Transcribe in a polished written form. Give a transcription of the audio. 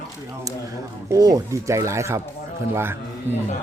โอ้ ดีใจหลายครับ เพิ่นว่า